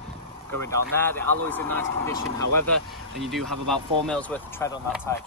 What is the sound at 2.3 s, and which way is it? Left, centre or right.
Speech, right.